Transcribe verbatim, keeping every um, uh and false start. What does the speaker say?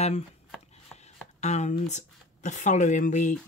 Um, and the following week,